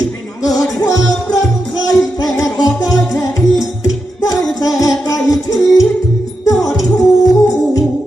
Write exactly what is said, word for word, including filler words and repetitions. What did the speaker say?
เกิดความรักใครแต่ก็ได้แค่คิด ได้แต่ไก่ชีดอดชู